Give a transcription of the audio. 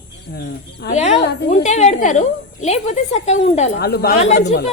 ఇక ఉంటే పెడతారు, లేకపోతే చక్కగా ఉండాలి. వాళ్ళు బాధపడద్దు. మళ్ళా.